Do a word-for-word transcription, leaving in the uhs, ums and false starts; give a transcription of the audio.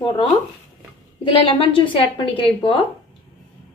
போடுறோம். இதில் lemon juice add பண்ணிக்கிறேன். இப்போது.